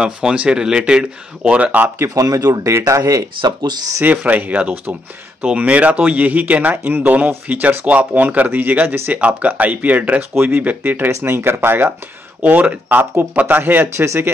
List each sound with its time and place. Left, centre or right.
0.0 s speech: centre
1.6 s speech: right
2.0 s speech: right
4.1 s speech: right
11.1 s speech: right
12.4 s speech: right
13.9 s a man's voice: right